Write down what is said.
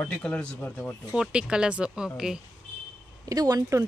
40 colours ಬರುತ್ತೆ ಒಟ್ಟು. 40 colours, okay. ಇದು 120.